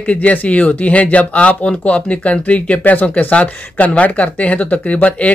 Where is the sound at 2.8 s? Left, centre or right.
Left.